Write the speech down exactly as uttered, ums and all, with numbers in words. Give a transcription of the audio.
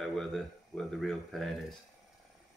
Where the, where the real pain is.